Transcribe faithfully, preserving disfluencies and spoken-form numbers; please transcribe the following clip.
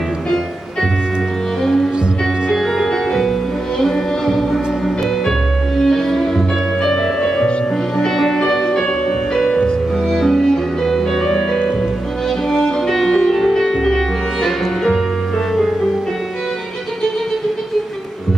(no speech)